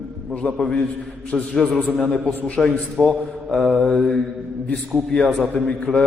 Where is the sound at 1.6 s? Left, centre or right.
Centre.